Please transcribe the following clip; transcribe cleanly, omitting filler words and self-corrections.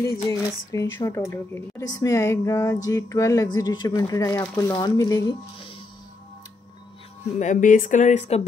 लीजिएगा screenshot order के लिए। और इसमें आएगा जी 12 luxury digital printed आई आपको लॉन मिलेगी। बेस कलर इसका।